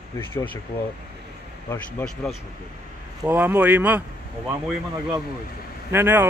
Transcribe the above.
Niz ćošak, ova, baš mračno tu. Ovamo ima? Ovamo ima na glavnu ulicu. Ne, ne, ali